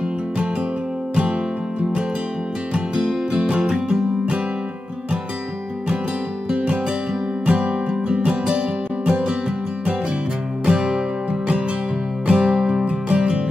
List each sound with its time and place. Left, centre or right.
3.3 s music: right
6.5 s music: right
10.6 s music: centre
12.3 s music: right